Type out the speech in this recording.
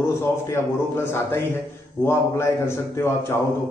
बोरोसॉफ्ट या बोरो प्लस आता ही है, वो आप अप्लाई कर सकते हो आप चाहो तो।